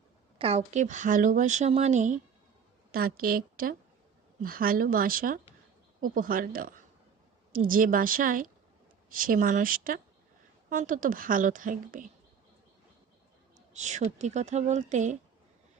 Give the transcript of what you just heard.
কাউকে ভালোবাসা মানে তাকে একটা ভালোবাসা উপহার দেওয়া, যে বাসায় সে মানুষটা অন্তত ভালো থাকবে। সত্যি কথা বলতে।